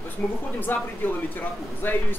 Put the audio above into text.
То есть мы выходим за пределы литературы, за ее.